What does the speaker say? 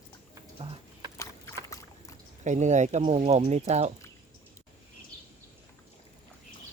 ใค่เหนื่อยก็หมู่งมนี่เจ้า